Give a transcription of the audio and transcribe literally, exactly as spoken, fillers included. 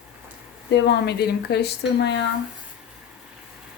Devam edelim karıştırmaya.